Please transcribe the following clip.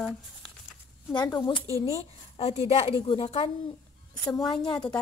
Dan rumus ini tidak digunakan semuanya,